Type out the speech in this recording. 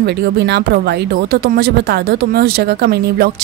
Video भी ना provide हो तो तुम मुझे बता दो तुम्हें उस जगह का मिनी व्लॉग।